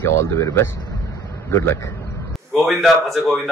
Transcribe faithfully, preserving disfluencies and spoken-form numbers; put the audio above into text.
All the very best, good luck. Govinda Bhaja Govinda.